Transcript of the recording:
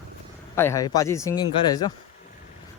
હાય હાય, પાજી singing કરે છે.